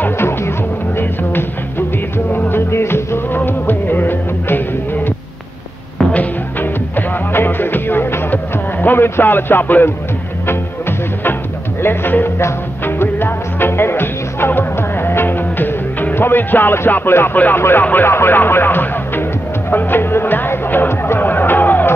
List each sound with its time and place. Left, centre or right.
0.2 s music: left
2.7 s music: left
3.3 s music: left
6.6 s music: left
8.9 s speech: left
10.4 s music: left
11.8 s speech: left
12.8 s music: left
17.6 s speech: left
19.7 s music: left